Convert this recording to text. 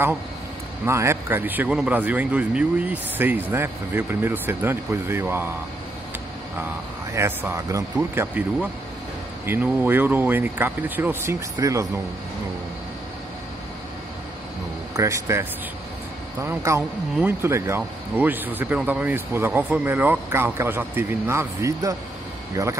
Carro, na época, ele chegou no Brasil em 2006, né? Veio o primeiro sedã, depois veio essa Grand Tour, que é a perua. E no Euro NCAP ele tirou 5 estrelas no Crash Test. Então é um carro muito legal. Hoje, se você perguntar para minha esposa qual foi o melhor carro que ela já teve na vida, e ela que